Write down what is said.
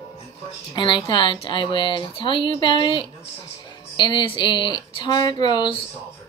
And I thought I would tell you about it. It is a Tarte Rose.